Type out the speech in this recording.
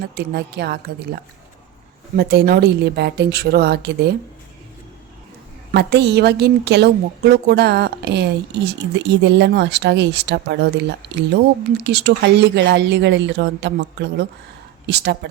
ತಿನ್ನೋಕ್ಕೆ ಹಾಕೋದಿಲ್ಲ. ಮತ್ತು ನೋಡಿ, ಇಲ್ಲಿ ಬ್ಯಾಟಿಂಗ್ ಶುರು ಆಗಿದೆ. ಮತ್ತು ಇವಾಗಿನ ಕೆಲವು ಮಕ್ಕಳು ಕೂಡ ಇದೆಲ್ಲನೂ ಅಷ್ಟಾಗಿ ಇಷ್ಟಪಡೋದಿಲ್ಲ. ಎಲ್ಲೋ ಒಂದಿಷ್ಟು ಹಳ್ಳಿಗಳಲ್ಲಿರುವಂಥ ಮಕ್ಕಳುಗಳು ಇಷ್ಟಪಡ್ತಾರೆ.